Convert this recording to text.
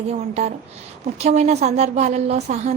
ఉంటారు. ముఖ్యమైన సందర్భాలలో సహనం.